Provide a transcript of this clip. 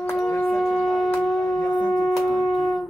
Ni asante. Ni asante.